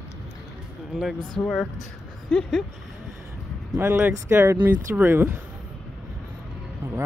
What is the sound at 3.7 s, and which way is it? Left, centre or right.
Speech, right.